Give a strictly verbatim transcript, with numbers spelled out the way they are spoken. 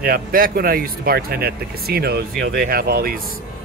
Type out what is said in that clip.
Yeah, back when I used to bartend at the casinos, you know, they have all these